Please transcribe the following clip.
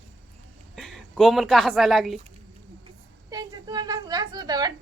कोमल का हसायला लागली? त्यांच्या तोंडात घास होता वाटतं.